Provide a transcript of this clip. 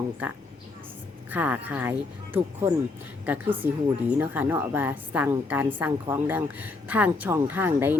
กะ ค้าขายทุกคนก็คือสิฮู้ดีเนาะค่ะเนาะว่าการสั่งของทางช่องทางใด